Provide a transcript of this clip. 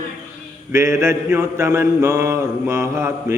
വേദജ്ഞോത്തമന്മാർ.